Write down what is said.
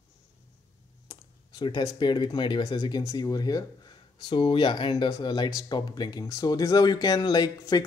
So it has paired with my device, as you can see over here. So yeah, and the light stopped blinking. So this is how you can like fix